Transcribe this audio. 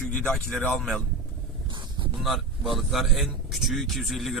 Lidakileri almayalım. Bunlar balıklar en küçüğü 250 gram.